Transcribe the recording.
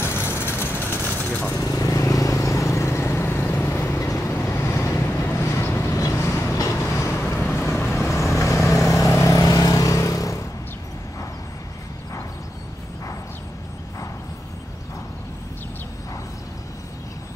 你好。